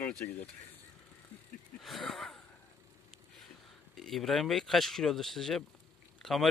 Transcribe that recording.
Onu çekeceğim. İbrahim Bey kaç kilodur sizce? Kamera.